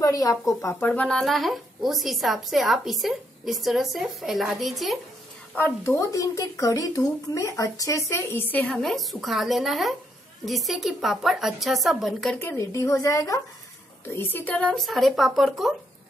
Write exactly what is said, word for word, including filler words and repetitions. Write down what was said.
बड़ी आपको पापड़ बनाना है उस हिसाब से आप इसे इस तरह से फैला दीजिए और दो दिन के कड़ी धूप में अच्छे से इसे हमें सुखा लेना है, जिससे कि पापड़ अच्छा सा बन करके रेडी हो जाएगा। तो इसी तरह हम सारे पापड़ को।